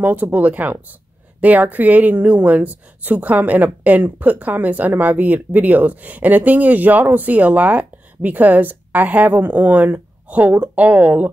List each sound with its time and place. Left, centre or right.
0.0 s speech: right